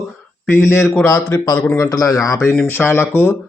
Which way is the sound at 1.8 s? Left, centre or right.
Left.